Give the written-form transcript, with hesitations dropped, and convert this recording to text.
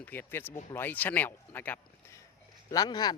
เพจเฟซบุ๊กหลอยแชนแนลนะครับ หลังฮ้าน